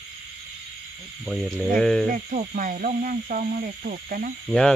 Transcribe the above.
บ่เห็นเลย เลขธูปใหม่ลงยัง ซองมาเลขธูปกันนะ ยั